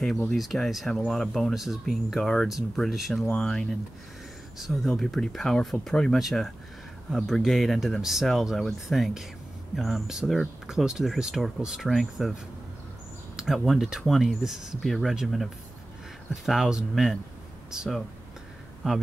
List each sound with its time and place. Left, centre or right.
0.0 s speech: centre
3.3 s speech: centre
4.6 s speech: centre
13.4 s speech: centre